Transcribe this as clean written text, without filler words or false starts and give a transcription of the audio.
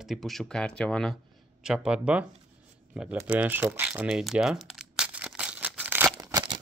Típusú kártya van a csapatba. Meglepően sok a néggyel.